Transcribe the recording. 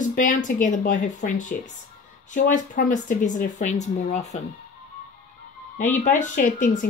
Was bound together by her friendships. She always promised to visit her friends more often. Now, you both shared things in